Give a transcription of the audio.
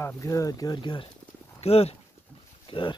Good, good, good. Good. Good.